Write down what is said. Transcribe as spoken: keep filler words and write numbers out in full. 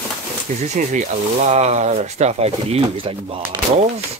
Because there seems to be a lot of stuff I could use, like bottles.